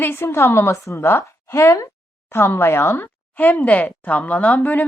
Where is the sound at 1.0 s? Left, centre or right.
Left.